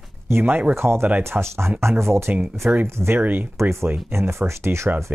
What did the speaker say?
You might recall that I touched on undervolting very, very briefly in the first deshroud